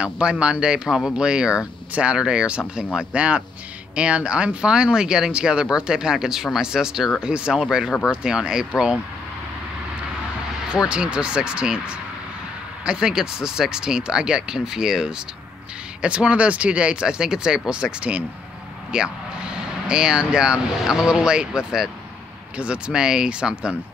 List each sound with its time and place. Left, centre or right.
0.0 s speech: right
10.9 s speech: centre